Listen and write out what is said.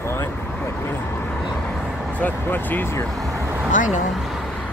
Fine. Like me. It's much, much easier. I know.